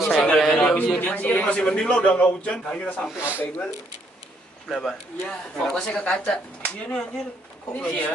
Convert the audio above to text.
Masih mending lo udah nggak hujan, kali kita sampai HP gue. Berapa? Iya, fokusnya ke kaca. Iya nih anjir. Kok Iya.